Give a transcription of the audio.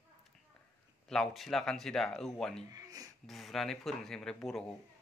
लावथि लाखानोसै दा औवानि, बुनानै फोरोंसै ओमफ्राय बर'खौ।